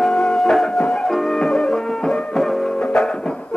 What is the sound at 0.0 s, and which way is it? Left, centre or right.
Music, centre.